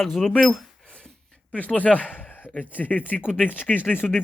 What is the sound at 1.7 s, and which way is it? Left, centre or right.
Speech, left.